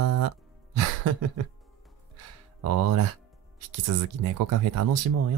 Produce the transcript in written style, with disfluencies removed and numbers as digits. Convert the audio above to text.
ほら、引き続き猫カフェ楽しもうよ。